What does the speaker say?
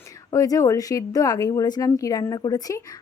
ওই যে ওল সিদ্ধ, আগেই বলেছিলাম কী রান্না করেছি।